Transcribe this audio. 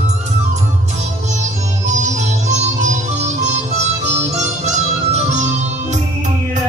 (no speech)